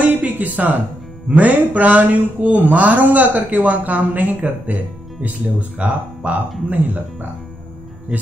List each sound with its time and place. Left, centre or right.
0.0 s a sound: right
1.3 s speech: right
5.8 s speech: right
6.7 s speech: right